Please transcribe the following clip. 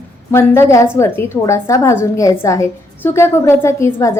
मंद गॅसवरती थोडासा भाजून घ्यायचा आहे. सुक्या खोबऱ्याचा किस भाजायला.